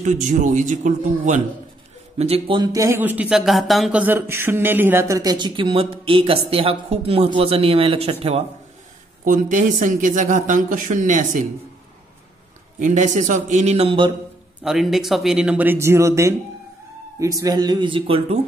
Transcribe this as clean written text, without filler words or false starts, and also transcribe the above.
To zero is equal to one. म्हणजे कोणत्याही गोष्टीचा घातांक जर शून्य लिहिला तर त्याची किंमत एक असते. हा खूप महत्वाचा नियम आहे, लक्षात ठेवा. कोणत्याही संख्येचा घातांक शून्य असेल, indices of any number or index of any number is zero, then its value is equal to.